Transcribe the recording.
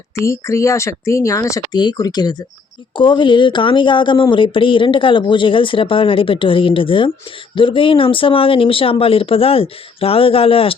சக்தி, கிரியா சக்தி, ஞான சக்தியை குறிக்கிறது. இக்கோவிலில் காமிகாகம முறைப்படி இரண்டு கால பூஜைகள் சிறப்பாக நடைபெற்று வருகின்றது. துர்கையின் அம்சமாக நிமிஷாம்பாள் இருப்பதால் ராகுகால.